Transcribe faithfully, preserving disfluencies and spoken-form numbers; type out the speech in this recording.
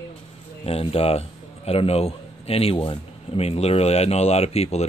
And uh, I don't know anyone. I mean, literally, I know a lot of people that